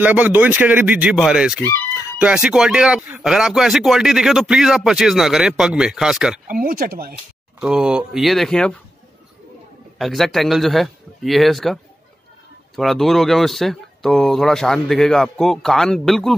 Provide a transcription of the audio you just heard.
लगभग 2 इंच के करीब जीभ बाहर है इसकी। तो ऐसी क्वालिटी अगर आपको ऐसी क्वालिटी दिखे तो प्लीज आप परचेज ना करें पग में खासकर। अब मुंह चटवाए। तो ये देखें अब एग्जैक्ट एंगल जो है ये है इसका। थोड़ा दूर हो गया हूँ इससे तो थोड़ा शांत दिखेगा आपको। कान बिल्कुल।